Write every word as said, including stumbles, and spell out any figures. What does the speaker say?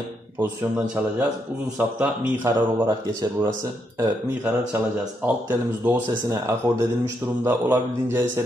Pozisyondan çalacağız. Uzun sapta mi karar olarak geçer burası. Evet, mi karar çalacağız. Alt telimiz do sesine akord edilmiş durumda. Olabildiğince eseri